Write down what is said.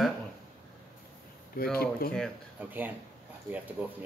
That one. No, Do I keep going? we can't. I can't, we have to go from